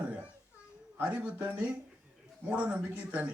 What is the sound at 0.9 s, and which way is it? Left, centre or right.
A man's voice, centre.